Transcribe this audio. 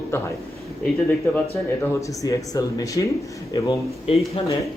করতে হয়। এইটা দেখতে পাচ্ছেন, এটা হচ্ছে সিএক্সএল মেশিন এবং এইখানে।